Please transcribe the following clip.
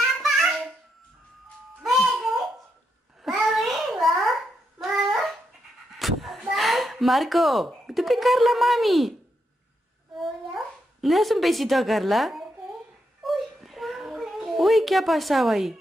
Marco, vete pe Carla, mami. ¿Le das un besito a Carla? Uy, ¿qué ha pasado ahí?